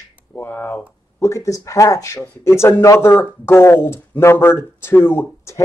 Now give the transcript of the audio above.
Wow. Look at this patch. It's another gold numbered 210.